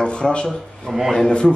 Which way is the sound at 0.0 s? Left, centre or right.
Left.